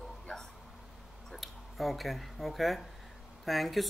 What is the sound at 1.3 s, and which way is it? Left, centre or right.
Speech, centre.